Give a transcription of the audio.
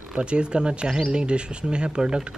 Purchase करना चाहें, link description में है प्रोडक्ट।